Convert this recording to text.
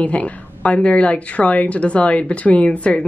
Anything. I'm there like trying to decide between certain